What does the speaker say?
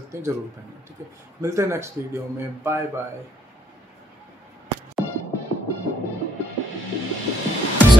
सकते हैं, ज़रूर पहनना, ठीक है। मिलते हैं नेक्स्ट वीडियो में, बाय बाय।